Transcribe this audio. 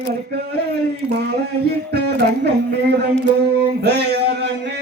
மாலையிட்ட தங்கம் மீதங்கும்.